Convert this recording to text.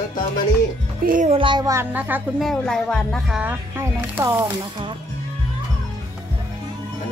ตามมานี่ พี่อุไรวันนะคะ คุณแม่อุไรวันนะคะ ให้น้องตองนะคะ